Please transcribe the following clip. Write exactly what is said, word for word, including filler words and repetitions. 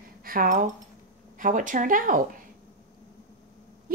how, how it turned out.